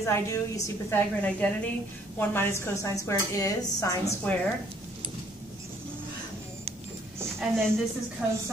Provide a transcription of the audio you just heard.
As I do, you see Pythagorean identity. 1 minus cosine squared is sine squared. And then this is cosine.